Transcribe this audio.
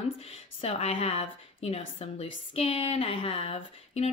So I have, you know, some loose skin. I have, you know,